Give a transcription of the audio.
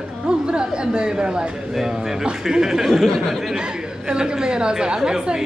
Rong Brak, and they're like, they look at me and I was like, I'm not saying.